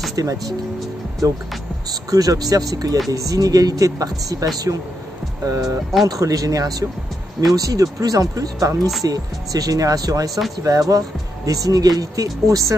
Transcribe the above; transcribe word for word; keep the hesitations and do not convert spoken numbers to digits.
Systématique. Donc, ce que j'observe, c'est qu'il y a des inégalités de participation euh, entre les générations, mais aussi de plus en plus, parmi ces, ces générations récentes, il va y avoir des inégalités au sein.